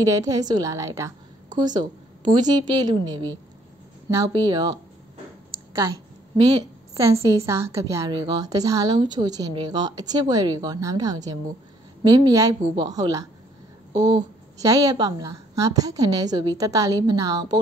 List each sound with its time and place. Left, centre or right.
0.0 s a woman's voice: centre
6.9 s a woman's voice: centre
13.9 s speech: right
14.6 s a woman's voice: centre